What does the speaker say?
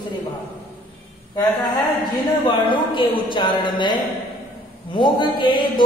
दूसरी बात कहता है, जिन वर्णों के उच्चारण में मुख के दो।